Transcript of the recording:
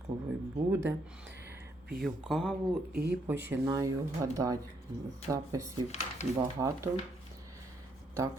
Буде. П'ю каву і починаю гадати. Записів багато. Так.